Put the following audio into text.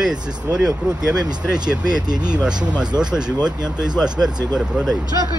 Se stvorio krut, jebem iz treće, pete njiva, šuma, došle životinje, on to izgleda šverce gore prodaju. Čekaj.